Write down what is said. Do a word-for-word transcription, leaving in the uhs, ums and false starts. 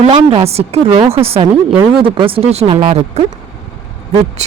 துலாம் ராசிக்கு ரோக சனி எழுபது பர்சன்டேஜ் நல்லா இருக்கு. வெற்றி.